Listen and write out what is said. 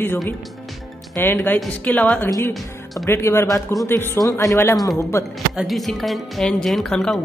होगी। And guys इसके अलावा अगली अपडेट के बारे में बात करूँ तो एक सॉन्ग आने वाला है मोहब्बत, अरिजीत सिंह का एंड जैन खान का,